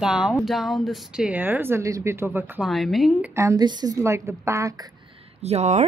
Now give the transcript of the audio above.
Down the stairs, a little bit of a climbing, and this is like the back yard.